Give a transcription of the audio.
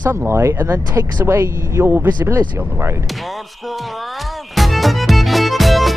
Sunlight and then takes away your visibility on the road.